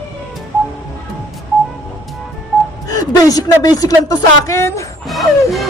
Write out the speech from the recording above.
Basic na basic lang to sa akin.